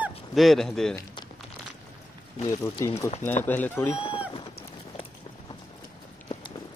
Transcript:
दे रहे हैं, दे रहे हैं। ये रोटी इनको खिलाएं पहले थोड़ी।